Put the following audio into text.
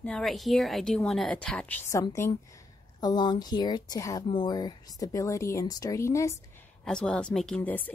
Now right here, I do want to attach something along here to have more stability and sturdiness, as well as making this